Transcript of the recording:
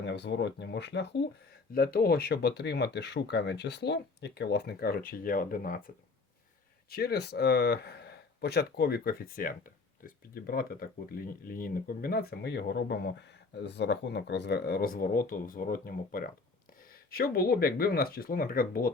В зворотньому шляху для того, щоб отримати шукане число, яке, власне кажучи, є 11, через початкові коефіцієнти. Тобто підібрати таку лінійну комбінацію, ми його робимо за рахунок розвороту в зворотньому порядку. Що було б, якби в нас число, наприклад, було